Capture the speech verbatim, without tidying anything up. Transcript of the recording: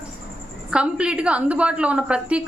కంప్లీట్గా అందుబాటులో ఉన్న ప్రతి.